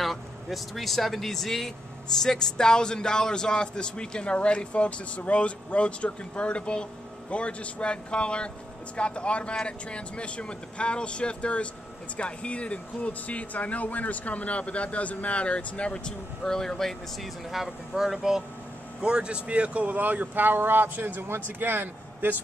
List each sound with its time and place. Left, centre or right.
0.0 s a man's voice: centre
17.2 s speech: centre; by 22.4 s right